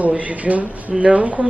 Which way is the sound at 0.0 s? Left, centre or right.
Right.